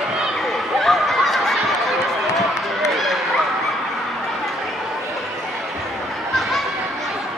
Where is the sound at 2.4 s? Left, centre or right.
Centre.